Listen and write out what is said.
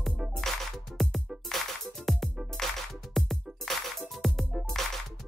(no speech)